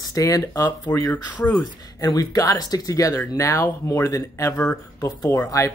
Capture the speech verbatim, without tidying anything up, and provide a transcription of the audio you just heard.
Stand up for your truth, and we've got to stick together now more than ever before. I